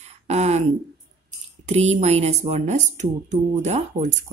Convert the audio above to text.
3 minus 1 is 2, 2 the whole square.